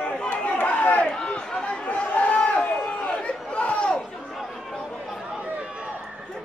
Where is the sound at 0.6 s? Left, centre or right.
Left.